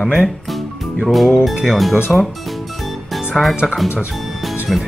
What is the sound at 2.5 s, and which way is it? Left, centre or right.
Music, centre.